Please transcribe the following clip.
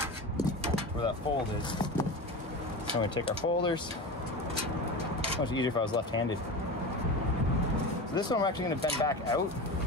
Where that fold is. So I'm going to take our folders. Much easier if I was left-handed. So this one we're actually going to bend back out.